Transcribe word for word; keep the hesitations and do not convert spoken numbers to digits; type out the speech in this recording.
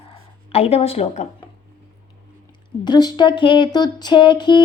ఐదవ శ్లోకం. దృష్టకేతుచ్ఛేఖీ.